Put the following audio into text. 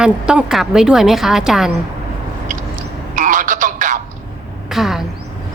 ต้องกลับไว้ด้วยไหมคะอาจารย์ มันก็ต้องกลับ ค่ะ